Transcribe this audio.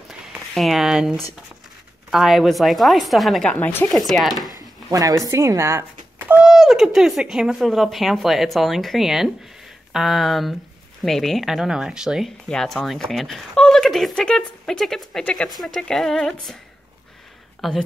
And I was like, oh, I still haven't gotten my tickets yet. When I was seeing that, oh, look at this. It came with a little pamphlet. It's all in Korean. Maybe. I don't know, actually. Yeah, it's all in Korean. Oh, look at these tickets. My tickets, my tickets, my tickets. Oh,